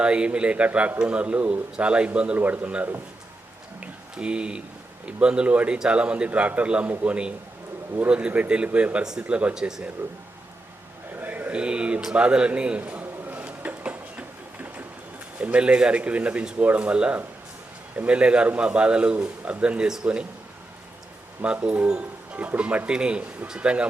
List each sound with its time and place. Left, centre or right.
0.0 s a man's voice: centre
3.8 s a sound: centre
5.0 s a man's voice: centre
9.6 s speech: centre
11.2 s a sound: right
15.4 s a man's voice: right
21.4 s a man's voice: centre